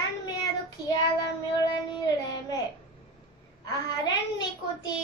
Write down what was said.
މިއަދު ކިޔާލަން މިއުޅެނީ ޅެމެއް. އަހަރެން ނިކުތީ.